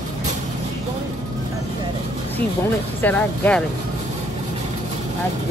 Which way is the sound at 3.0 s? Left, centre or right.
Centre.